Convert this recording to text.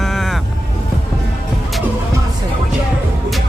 าก